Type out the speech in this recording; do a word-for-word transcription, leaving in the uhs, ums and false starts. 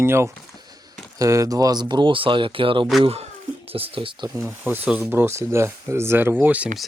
Міняв е, два сброса, як я робив. Це з тої сторони. Ось ось сброс іде з R вісімдесят.